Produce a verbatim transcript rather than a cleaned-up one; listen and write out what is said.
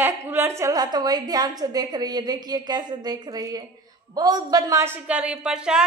Cooler चल रहा था वही ध्यान से देख रही है, देखिए कैसे देख रही है, बहुत बदमाशी कर रही है, परेशान।